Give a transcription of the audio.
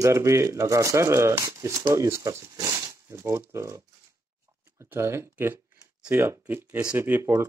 इधर भी लगाकर इसको यूज़ कर सकते हैं। ये बहुत अच्छा है। कैसे आप कैसे भी फोल्ड।